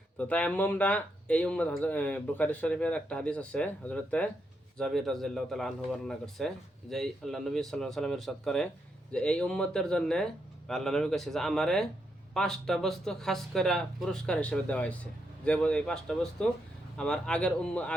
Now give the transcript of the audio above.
তো তায়াম্মুমটা এই উম্মত, বুখারী শরীফের একটা হাদিস আছে, হযরতে জাবির রাদিয়াল্লাহু তাআলা আনহু বর্ণনা করছে যে আল্লাহ নবী সাল্লাল্লাহু আলাইহি সাল্লাম ইরশাদ করে যে এই উম্মতের জন্য আল্লাহ নবী কইছে যে আমারে পাঁচটা বস্তু খাস করে পুরস্কার হিসেবে দেওয়া হয়েছে, যে এই পাঁচটা বস্তু আমার আগের।